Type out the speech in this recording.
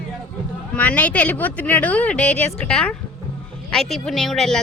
మా అన్న అయితే వెళ్ళిపోతున్నాడు డేర్ చేసుకుంటా. అయితే ఇప్పుడు నేను కూడా వెళ్ళాలి.